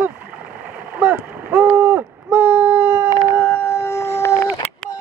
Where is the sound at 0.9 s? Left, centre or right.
Right.